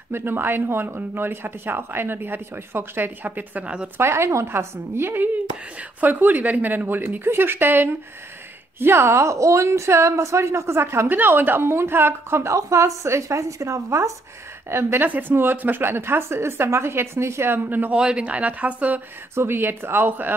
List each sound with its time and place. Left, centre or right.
0.1 s a woman's voice: right
4.0 s a woman's voice: right
14.7 s a woman's voice: right
17.9 s speech: centre
19.3 s a woman's voice: right